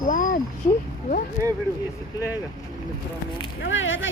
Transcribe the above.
वा जी वा. मित्रांनो.